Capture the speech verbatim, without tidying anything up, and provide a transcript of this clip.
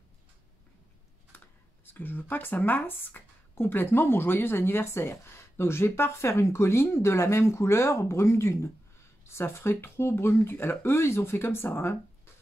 Parce que je veux pas que ça masque complètement mon joyeux anniversaire. Donc, je vais pas refaire une colline de la même couleur brume dune. Ça ferait trop brume dune. Alors, eux, ils ont fait comme ça. Hein.